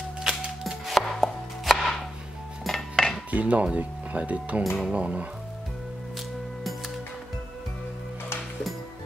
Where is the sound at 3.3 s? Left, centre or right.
Right.